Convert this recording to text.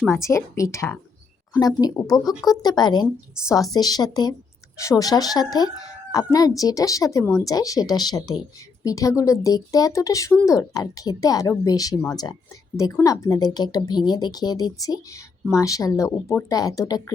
মাছের পিঠা। এখন আপনি উপভোগ করতে পারেন সসের সাথে, শসার সাথে, আপনার যেটার সাথে মন চায় সেটার সাথেই। পিঠাগুলো দেখতে এতটা সুন্দর আর খেতে আরও বেশি মজা। দেখুন, আপনাদেরকে একটা ভেঙে দেখিয়ে দিচ্ছি। মাশাআল্লাহ, উপরটা এতটা।